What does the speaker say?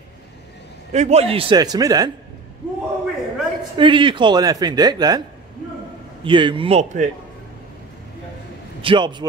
What did you say to me then? Go away, right? Who did you call an effing dick then? You. You muppet. Jobs were.